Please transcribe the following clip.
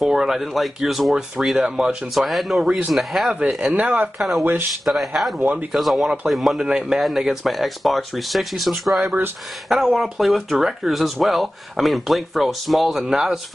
For it. I didn't like Gears of War 3 that much, and so I had no reason to have it, and now I've kind of wished that I had one because I want to play Monday Night Madden against my Xbox 360 subscribers, and I want to play with directors as well. I mean, Blinkfro, Smalls, and not as